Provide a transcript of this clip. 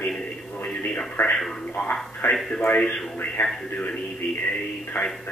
Mean, will you need a pressure lock type device, or will they have to do an EVA type